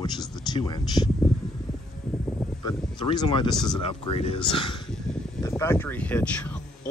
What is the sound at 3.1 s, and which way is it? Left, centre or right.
Speech, centre.